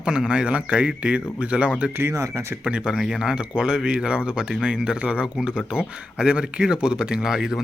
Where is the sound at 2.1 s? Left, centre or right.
Right.